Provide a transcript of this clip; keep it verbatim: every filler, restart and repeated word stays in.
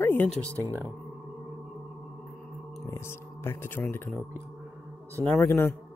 Pretty interesting though. Anyways, back to drawing the Kinopio. So now we're gonna